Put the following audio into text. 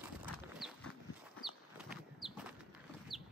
(no speech)